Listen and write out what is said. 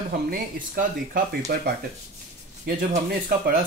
हमने इसका देखा पेपर पैटर्न या जब हमने इसका पढ़ा।